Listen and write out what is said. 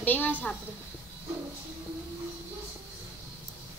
Bem mais rápido.